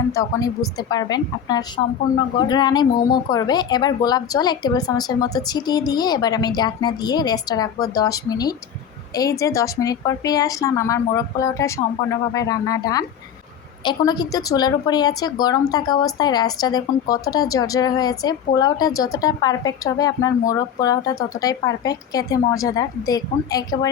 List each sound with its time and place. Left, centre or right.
0.1 s a woman's voice: centre